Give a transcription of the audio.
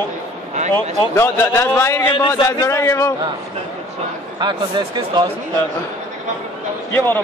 Oh. Das war irgendwo, das war irgendwo. Ah, Konzeski ist draußen. Hier war der.